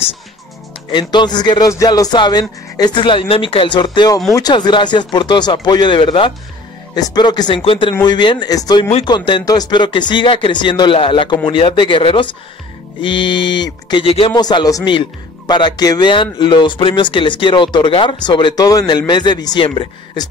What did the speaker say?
Entonces, guerreros, ya lo saben, esta es la dinámica del sorteo. Muchas gracias por todo su apoyo, de verdad. Espero que se encuentren muy bien, estoy muy contento, espero que siga creciendo la comunidad de guerreros y que lleguemos a los 1000 para que vean los premios que les quiero otorgar, sobre todo en el mes de diciembre.